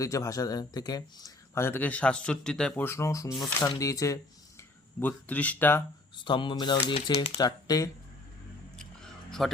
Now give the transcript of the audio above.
দিয়েছে ভাষা থেকে 67টা প্রশ্ন, শূন্যস্থান দিয়েছে 32টা, স্তম্ভ মেলাও দিয়েছে 4টে।